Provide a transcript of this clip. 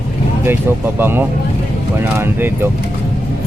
Guys, oh, pabango. 100 oh.